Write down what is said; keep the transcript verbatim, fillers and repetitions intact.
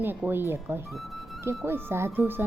કોઈએ કહ્યું કે કોઈ સાધુ.